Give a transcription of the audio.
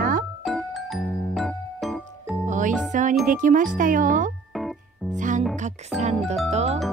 美味しそうにできましたよ。三角サンドと。